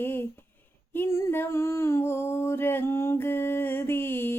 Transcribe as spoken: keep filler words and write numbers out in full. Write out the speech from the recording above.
இன்னம் உறங்குதி.